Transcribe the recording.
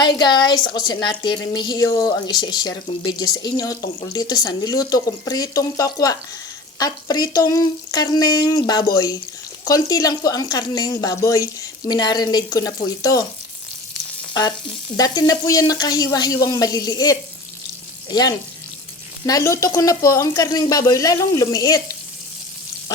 Hi guys! Ako si Naty Remigio. Ang isi-share kong video sa inyo tungkol dito sa niluto kong pritong tokwa at pritong karneng baboy. Konti lang po ang karneng baboy. Minarinade ko na po ito. At dati na po yan nakahiwa-hiwang maliliit. Ayan. Naluto ko na po ang karneng baboy, lalong lumiit.